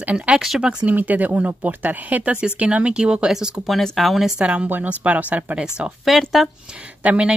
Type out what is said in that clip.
En Extra Bucks, límite de 1 por tarjeta. Si es que no me equivoco, esos cupones aún estarán buenos para usar para esa oferta. También hay